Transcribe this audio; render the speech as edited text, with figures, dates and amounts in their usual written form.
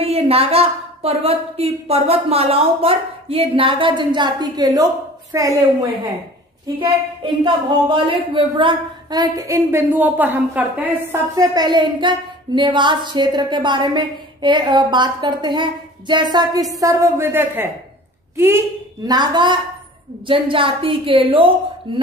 ये नागा पर्वत की पर्वतमालाओं पर ये नागा जनजाति के लोग फैले हुए हैं। ठीक है, इनका भौगोलिक विवरण इन बिंदुओं पर हम करते हैं। सबसे पहले इनका निवास क्षेत्र के बारे में बात करते हैं। जैसा कि सर्वविदित है कि नागा जनजाति के लोग